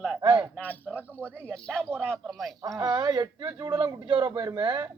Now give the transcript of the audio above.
நான் பிறக்கும் போதே 8ஆம் போரா பிறந்தேன். எட்டி வச்சு விடலாம் குட்டிச்சோரா போயிருமே.